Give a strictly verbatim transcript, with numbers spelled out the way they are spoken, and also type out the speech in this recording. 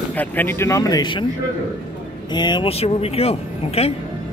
At penny denomination, and we'll see where we go, okay?